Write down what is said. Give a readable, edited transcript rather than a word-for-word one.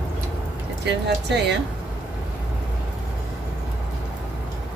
Kecil saja ya.